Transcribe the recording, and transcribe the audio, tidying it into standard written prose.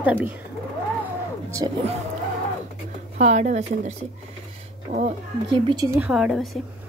तभी चलिए, हार्ड है वैसे अंदर से, और ये भी चीज़ें हार्ड है वैसे।